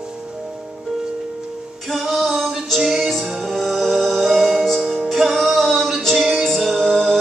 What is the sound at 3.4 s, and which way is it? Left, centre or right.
Music, centre.